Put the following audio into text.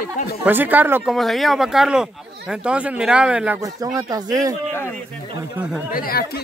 Pues sí, Carlos, como seguíamos para Carlos. Entonces, mira, la cuestión está así.